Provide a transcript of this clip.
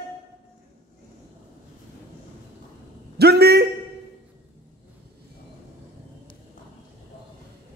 Junbi.